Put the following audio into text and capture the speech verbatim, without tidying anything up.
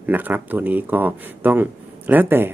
นะครับ ตัวนี้ก็ต้องแล้วแต่